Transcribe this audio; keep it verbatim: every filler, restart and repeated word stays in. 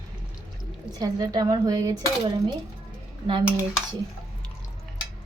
ছ্যাঁচড়াটা আমার হয়ে গেছে, এবার আমি নামিয়ে নিচ্ছি।